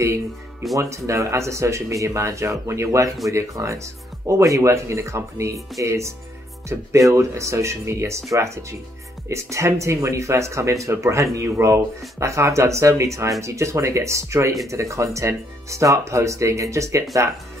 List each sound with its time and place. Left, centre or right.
0.7 s speech: right